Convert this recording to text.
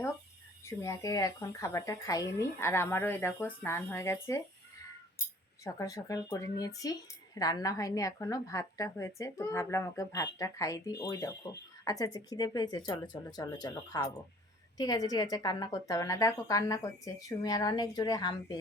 হোক, সুমিয়াকে এখন খাবারটা খাইয়ে নিই। আর আমারও এই দেখো স্নান হয়ে গেছে, সকাল সকাল করে নিয়েছি। রান্না হয়নি এখনও, ভাতটা হয়েছে, তো ভাবলাম ওকে ভাতটা খাইয়ে দিই। ওই দেখো, আচ্ছা আচ্ছা খিদে পেয়েছে, চলো চলো চলো চলো খাওয়াবো। ঠিক আছে ঠিক আছে, কান্না করতে হবে না। দেখো কান্না করছে, সুমিয়ার অনেক জোরে হাম পেয়েছে।